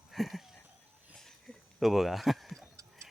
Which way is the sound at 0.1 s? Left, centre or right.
Centre.